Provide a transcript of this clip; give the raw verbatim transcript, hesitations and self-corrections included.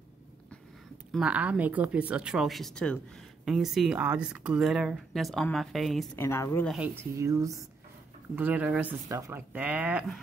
My eye makeup is atrocious too. And you see all this glitter that's on my face, and I really hate to use glitters and stuff like that.